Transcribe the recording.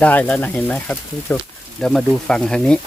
ได้แล้วนะเห็นไหมครับท่านผู้ชมเดี๋ยวมาดูฝั่งทางนี้